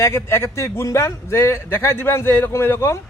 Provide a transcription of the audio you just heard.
একের থেকে গুনবেন, যে দেখাই দিবেন যে এরকম এরকম।